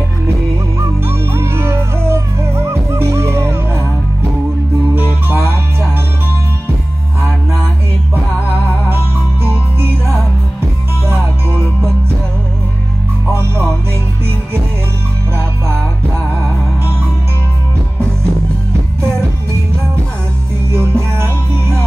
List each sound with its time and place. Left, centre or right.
0.7 s music: right
4.9 s music: right
8.8 s music: right
13.3 s music: right
20.7 s music: right